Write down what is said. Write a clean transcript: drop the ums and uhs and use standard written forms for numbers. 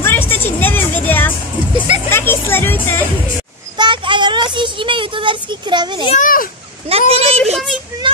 Budeš točit, nevím, videa. Taky sledujte. Tak a rozjíždíme youtuberský kraviny. Jo, na ty nejvíc.